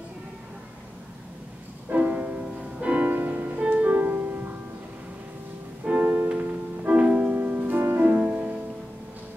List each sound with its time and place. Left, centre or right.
1.9 s music: right
3.9 s music: right
5.9 s music: right
6.2 s music: right
7.1 s music: centre
7.3 s music: right